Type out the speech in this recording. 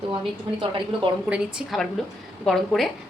তো আমি একটুখানি তরকারিগুলো গরম করে নিচ্ছি, খাবারগুলো গরম করে।